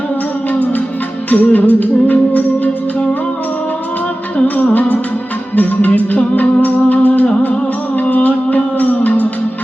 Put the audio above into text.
ചെറുപൂങ്കാറ്റ നിന്നെ താരാട്ടാ.